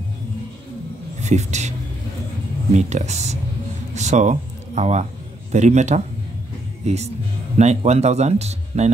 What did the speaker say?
50 meters. So our perimeter is 1900.